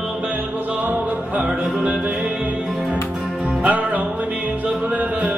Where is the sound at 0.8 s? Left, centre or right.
Right.